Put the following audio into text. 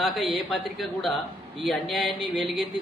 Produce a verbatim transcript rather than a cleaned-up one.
కాక ఏ పత్రిక కూడా ఈ అన్యాయాన్ని వెలుగెత్తి.